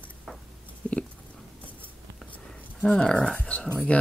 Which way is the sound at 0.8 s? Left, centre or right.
Left.